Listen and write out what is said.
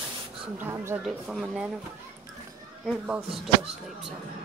Sometimes I do it for my nana. They're both still asleep, so.